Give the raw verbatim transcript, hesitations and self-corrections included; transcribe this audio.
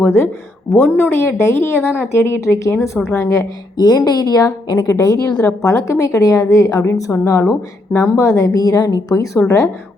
போது உன்னுடைய டைரியை தான் நான் தேடிட்டு இருக்கேன்னு சொல்கிறாங்க. ஏன் டைரியா? எனக்கு டைரி எழுதுகிற பழக்கமே கிடையாது அப்படின்னு சொன்னாலும் நம்பாத வீரா, நீ பொய் சொல்கிற.